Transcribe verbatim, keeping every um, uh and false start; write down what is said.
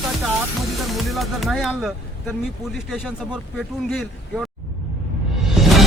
आतमध्ये जर मुलीला जर नाही आणलं तर मी पोलीस स्टेशन समोर पेटवून घेईल एवढं.